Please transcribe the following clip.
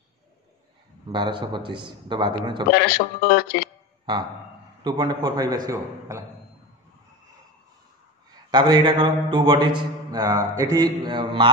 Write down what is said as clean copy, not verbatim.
1225 ତ 12 ଦୁଗୁଣେ 24। 1225। ହଁ, 2.45 ଆସିବ, ହେଲା। ତାପରେ ଏଇଟା କର, ଟୁ ବଡିଜ୍ ଏଠି।